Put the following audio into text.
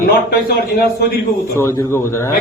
নটটা হচ্ছে অরিজিনাল সৌদির কবুতর। সৌদির কবুতর, হ্যাঁ।